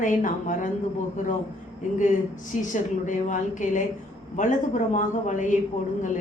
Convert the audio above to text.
நாம் மறந்து போகிறோம். இங்கு சீஷர்களுடைய வாழ்க்கையிலே வலதுபுறமாக வலையை போடுங்கள்.